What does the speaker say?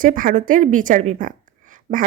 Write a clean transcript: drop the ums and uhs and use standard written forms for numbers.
ভারতের বিচার বিভাগ।